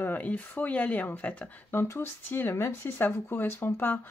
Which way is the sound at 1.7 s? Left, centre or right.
Left.